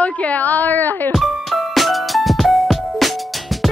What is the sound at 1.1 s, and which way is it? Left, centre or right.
Music, centre.